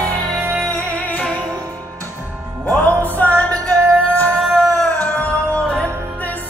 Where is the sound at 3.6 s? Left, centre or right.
Right.